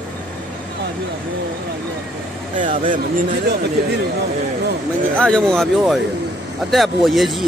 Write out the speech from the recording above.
အဲ့ဒါပဲ မမြင်နိုင်တော့ မဖြစ်သေးလို့နော်။ မမြင် အဲ့ဒါကြောင့်မို့ ငါပြောရတယ်။ အသက်ပိုအရေးကြီး။